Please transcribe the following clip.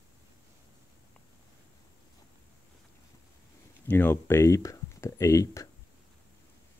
You know, Babe, the ape.